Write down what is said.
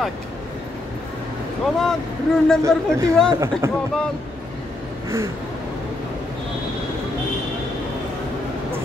Roman! Room number 41. Roman!